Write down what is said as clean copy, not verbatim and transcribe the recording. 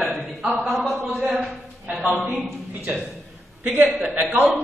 करती थी। अब कहां पर पहुंच गए हम? अकाउंटिंग फीचर्स, ठीक है। तो अकाउंट।